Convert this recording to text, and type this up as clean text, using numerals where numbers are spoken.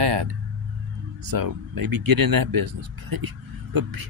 Bad. So maybe get in that business. But